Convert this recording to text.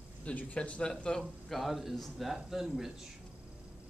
Did you catch that though? God is that than which.